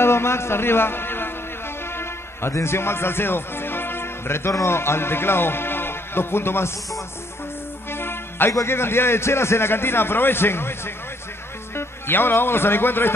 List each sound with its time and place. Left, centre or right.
0.0 s a sound: left
2.0 s music: left
4.5 s a man's voice: left
7.9 s music: left
8.6 s a man's voice: left
11.7 s a man's voice: left